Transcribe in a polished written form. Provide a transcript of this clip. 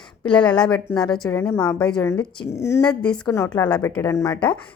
పిల్లలు ఎలా పెడుతున్నారో చూడండి. మా అబ్బాయి చూడండి, చిన్నది తీసుకుని నోట్లో అలా పెట్టాడు అనమాట.